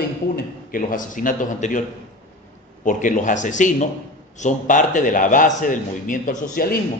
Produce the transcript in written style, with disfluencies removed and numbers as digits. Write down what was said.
Impunes que los asesinatos anteriores, porque los asesinos son parte de la base del movimiento al socialismo.